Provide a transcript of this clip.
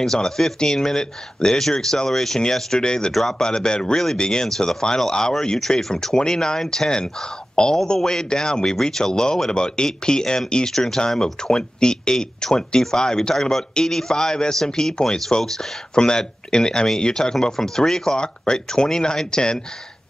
On a 15-minute. There's your acceleration yesterday. The drop out of bed really begins for the final hour. You trade from 29.10 all the way down. We reach a low at about 8 p.m. Eastern time of 28.25. You're talking about 85 S&P points, folks, from that. I mean, you're talking about from 3 o'clock, right, 29.10.